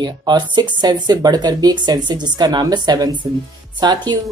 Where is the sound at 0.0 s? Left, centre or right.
Centre.